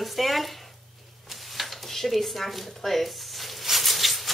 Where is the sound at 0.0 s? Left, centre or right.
Centre.